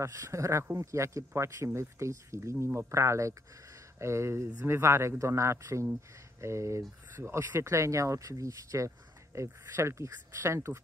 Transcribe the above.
Rachunki, jakie płacimy w tej chwili, mimo pralek, zmywarek do naczyń, oświetlenia oczywiście, wszelkich sprzętów.